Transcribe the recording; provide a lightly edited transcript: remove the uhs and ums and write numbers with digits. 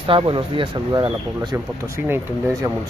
Buenos días, saludar a la población potosina, Intendencia Municipal.